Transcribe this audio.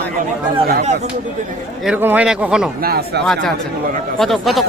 এরকম হয় না কখনো? না, আচ্ছা আচ্ছা, কত কত?